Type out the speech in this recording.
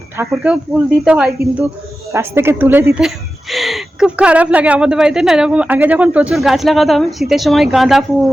ঠাকুরকেও ফুল দিতে হয়, কিন্তু গাছ থেকে তুলে দিতে খুব খারাপ লাগে। আমাদের বাড়িতে না এরকম আগে যখন প্রচুর গাছ লাগাতাম, শীতের সময় গাঁদা ফুল।